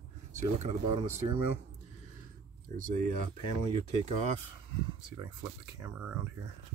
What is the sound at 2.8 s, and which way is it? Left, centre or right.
Speech, right.